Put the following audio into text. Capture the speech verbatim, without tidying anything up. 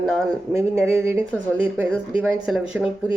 நான் மேபி நிறைய ரீடிங்ஸில் சொல்லியிருப்பேன், ஏதோ டிவைன் சில விஷயங்கள் புரிய.